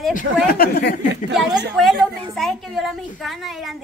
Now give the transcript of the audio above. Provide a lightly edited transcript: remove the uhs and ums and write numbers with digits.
Ya después los mensajes que vio la mexicana eran de